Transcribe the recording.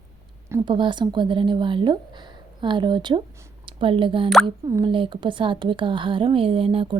ఉపవాసం కుదరని వాళ్ళు ఆ రోజు పళ్ళు కానీ లేకపోతే సాత్విక ఆహారం ఏదైనా కూడా.